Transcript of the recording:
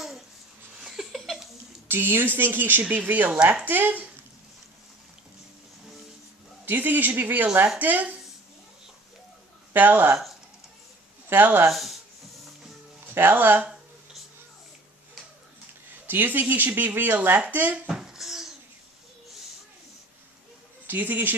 Do you think he should be reelected? Do you think he should be reelected? Bella. Bella. Bella. Do you think he should be reelected? Do you think he should